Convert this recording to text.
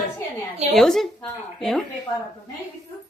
એવું છે? એવું. પેપર હતું નહીં?